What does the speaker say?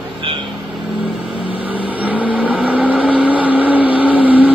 No.